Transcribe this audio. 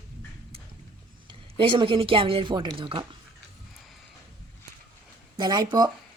Guys, നമുക്ക് ഇനി ക്യാമറയിൽ ഫോട്ടോ എടുത്ത് നോക്കാം. ഞാനിപ്പോൾ.